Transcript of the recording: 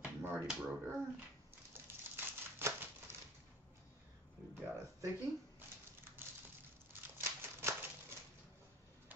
Marty Brodeur. We've got a thickie.